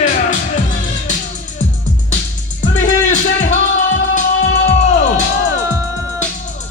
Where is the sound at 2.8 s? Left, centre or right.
Left.